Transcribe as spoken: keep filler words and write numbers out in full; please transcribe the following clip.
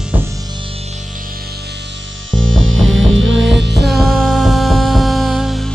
And with the